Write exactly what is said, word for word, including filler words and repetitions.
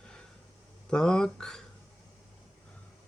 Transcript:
Так.